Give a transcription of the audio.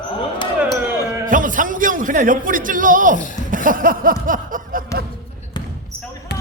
형 상욱이 형 그냥 옆구리 찔러.